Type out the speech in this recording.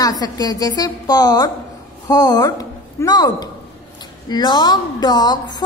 सकते हैं, जैसे pot, hot, note, log, dog.